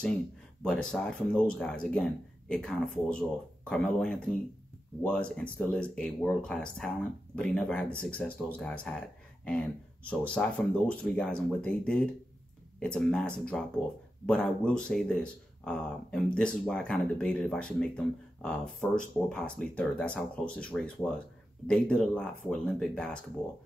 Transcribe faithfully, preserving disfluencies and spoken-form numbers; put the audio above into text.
Seen. But aside from those guys, again, it kind of falls off. Carmelo Anthony was and still is a world-class talent, but he never had the success those guys had. And so aside from those three guys and what they did, it's a massive drop-off. But I will say this, uh, and this is why I kind of debated if I should make them uh, first or possibly third. That's how close this race was. They did a lot for Olympic basketball.